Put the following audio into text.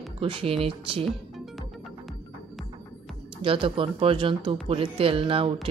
কষিয়ে নিচ্ছি যতক্ষণ পর্যন্ত উপরে তেল না উঠে।